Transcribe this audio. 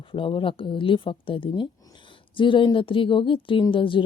Flower leaf ಹಾಕ್ತಾಯಿದ್ದೀನಿ. 0ಇಂದ 3ಗೆ ಹೋಗಿ 3ಇಂದ 0.